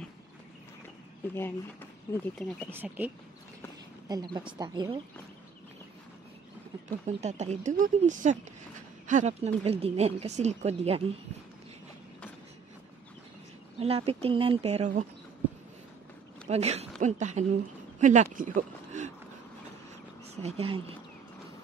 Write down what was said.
Ayan. Nandito na tayo sa gate. Lalabas tayo. At pupunta tayo dun sa harap ng building na yan kasi likod yan. Malapit tingnan pero pag puntahan mo, malayo. So, ayan.